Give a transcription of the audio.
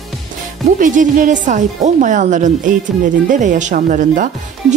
Bu becerilere sahip olmayanların eğitimlerinde ve yaşamlarında